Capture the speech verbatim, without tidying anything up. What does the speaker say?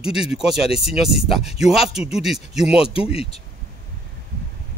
Do this because you are the senior sister. You have to do this. You must do it.